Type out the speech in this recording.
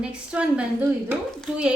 Next one ಬಂದು ಇದು 2.